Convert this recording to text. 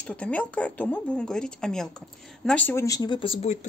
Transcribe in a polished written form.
Что-то мелкое, то мы будем говорить о мелком. Наш сегодняшний выпуск будет